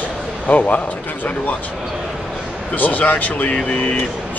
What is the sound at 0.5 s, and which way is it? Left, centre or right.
Speech, left.